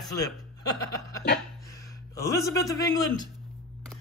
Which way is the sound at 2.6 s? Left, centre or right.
Centre.